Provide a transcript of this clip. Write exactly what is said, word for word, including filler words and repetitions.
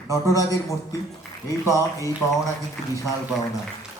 নটরাজের মূর্তি। এই পাওয়া এই পাওনা কিন্তু বিশাল পাওনা।